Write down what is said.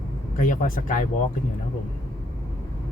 ก็เรียกว่าสกายวอล์กกันอยู่นะครับผม